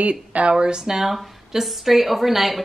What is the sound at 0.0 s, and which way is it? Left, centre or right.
Speech, right.